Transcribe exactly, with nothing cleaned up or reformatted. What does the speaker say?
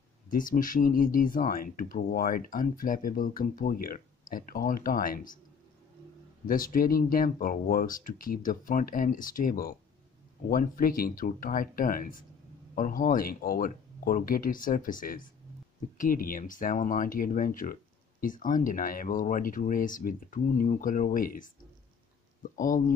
This machine is designed to provide unflappable composure at all times. The steering damper works to keep the front end stable when flicking through tight turns or hauling over corrugated surfaces. The K T M seven ninety Adventure is undeniable ready to race with two new colorways. The all-new